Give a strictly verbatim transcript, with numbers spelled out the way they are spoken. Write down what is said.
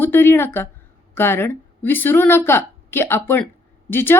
तरी नका, कारण विसरू नका की आपण जिच्या.